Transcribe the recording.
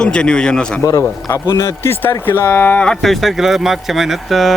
तुमच्या नियोजनानुसार. बरोबर. आपण 30 तारखेला, 28 तारखेला मागच्या महिन्यात.